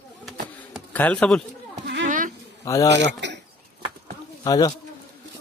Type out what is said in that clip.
खायल सबुल? आ जाओ आ जाओ आ जाओ।